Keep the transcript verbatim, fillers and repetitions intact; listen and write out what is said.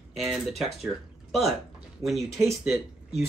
and the texture. But when you taste it, you